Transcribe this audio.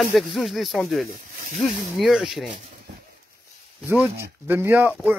عندك زوج les chandeliers، زوج ب 120، زوج ب 100.